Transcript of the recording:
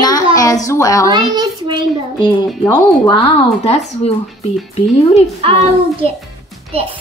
As well. Mine is rainbow. And, oh wow, that will be beautiful. I will get this.